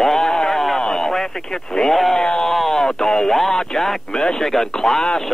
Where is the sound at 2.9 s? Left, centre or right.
Left.